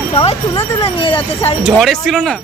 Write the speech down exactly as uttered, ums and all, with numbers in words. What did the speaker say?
সবাই তুলে তুলে নিয়ে যাচ্ছে শাড়ি। ঝড় এসেছিল না?